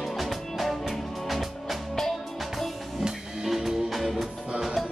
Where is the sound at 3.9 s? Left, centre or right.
Centre.